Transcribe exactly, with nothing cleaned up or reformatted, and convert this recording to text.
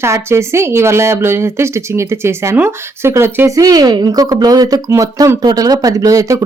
Start చేసి ఇవాళ blouse అయితే స్టిచ్చింగ్ అయితే చేశాను. సో ఇక్కడ వచ్చేసి ఇంకొక బ్లౌజ్ అయితే మొత్తం టోటల్ గా పది బ్లౌజ్ అయితే.